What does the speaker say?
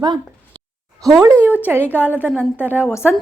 ಹೋಳಿಯು ಚಳಿಗಾಲದ ನಂತರ ವಸಂತ.